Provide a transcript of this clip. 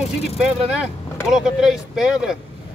De pedra, né? Coloca três pedras.